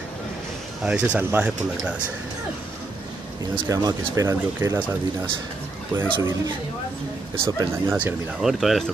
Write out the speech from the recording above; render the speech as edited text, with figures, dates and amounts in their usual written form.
A veces salvaje por las gradas. Y nos quedamos aquí esperando que las sardinas puedan subir estos peldaños hacia el mirador. Todavía les